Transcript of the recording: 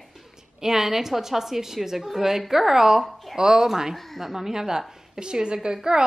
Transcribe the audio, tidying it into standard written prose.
And I told Chelsea if she was a good girl, oh my, let mommy have that. If she was a good girl,